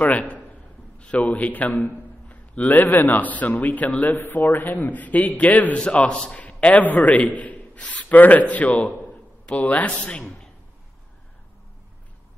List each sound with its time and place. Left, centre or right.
0.0 s a man's voice: left